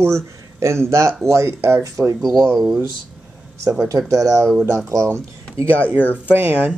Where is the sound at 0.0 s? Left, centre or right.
Right.